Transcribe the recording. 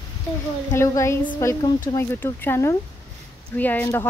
Hello guys, welcome to my YouTube channel. We are in the